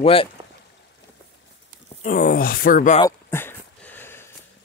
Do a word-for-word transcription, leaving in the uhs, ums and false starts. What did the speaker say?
Wet oh, for about.